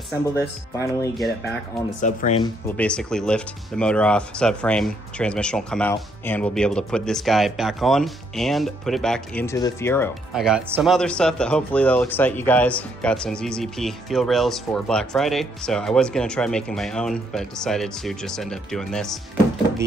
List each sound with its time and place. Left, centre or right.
0.4 s speech: centre
2.0 s speech: left
2.4 s speech: centre